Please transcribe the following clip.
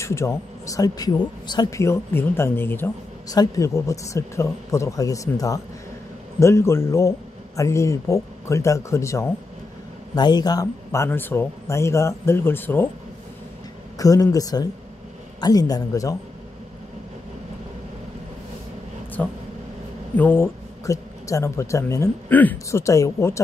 추죠. 살피어 미룬다는 얘기죠. 살필고부터 살펴보도록 하겠습니다. 늙을로 알릴복 걸다 거리죠. 나이가 많을수록, 나이가 늙을수록 거는 것을 알린다는 거죠. 그래서 요 글자는 보자면은 숫자의 5자.